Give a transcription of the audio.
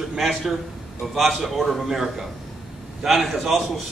Master of Vasa Order of America. Donna has also